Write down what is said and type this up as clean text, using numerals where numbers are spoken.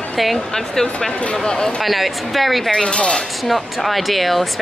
Thing. I'm still sweating my butt off. I know, it's very, very hot. Not ideal, especially.